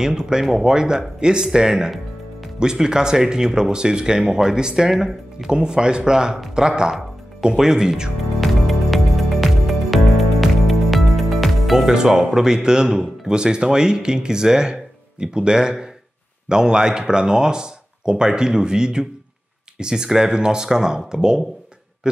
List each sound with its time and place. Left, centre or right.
0.0 s speech: centre
8.2 s music: centre
16.4 s speech: centre
22.0 s a sound: centre